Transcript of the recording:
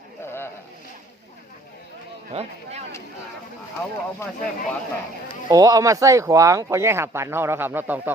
ฮะ เอามาใส่ขวางเหรอ โอ้ เอามาใส่ขวาง พ่อใหญ่หาปันเฮาเนาะครับเนาะ ต้อง